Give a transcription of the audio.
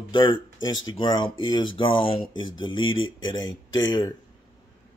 Dirt Instagram is gone, is deleted. It ain't there.